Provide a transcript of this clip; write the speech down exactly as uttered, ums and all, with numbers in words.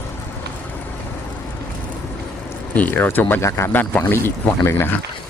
นี่เราชมบรรยากาศด้านฝั่งนี้อีกฝั่งหนึ่งนะฮะ